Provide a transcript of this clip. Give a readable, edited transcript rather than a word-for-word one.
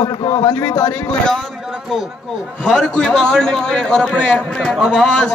25 تاریخ کوں یاد رکھو، ہر کوئی ٻاہر نکلے اور اپݨے آواز۔